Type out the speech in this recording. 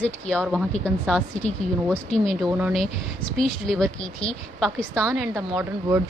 किया और वहाँ की कंसास सिटी की यूनिवर्सिटी में जो उन्होंने स्पीच डिलीवर की थी, Pakistan and the modern world।